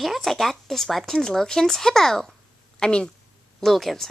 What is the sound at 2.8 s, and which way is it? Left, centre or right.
Speech, left.